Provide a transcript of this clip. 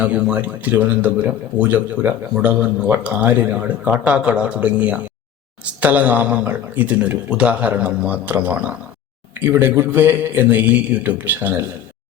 കന്യാകുമാരി, തിരുവനന്തപുരം, പൂജപ്പുര, മുടവൻമുകൾ, ആര്യനാട്, കാട്ടാക്കട തുടങ്ങിയ സ്ഥലനാമങ്ങൾ ഇതിനൊരു ഉദാഹരണം മാത്രമാണ്. ഇവിടെ ഗുഡ് വേ എന്ന ഈ യൂട്യൂബ് ചാനൽ.